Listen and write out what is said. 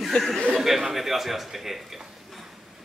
Okei, mä mietin asiaa sitten hetken.